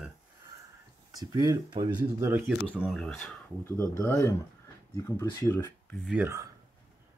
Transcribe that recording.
Теперь повезли туда ракету устанавливать. Вот туда даем, декомпрессируя вверх.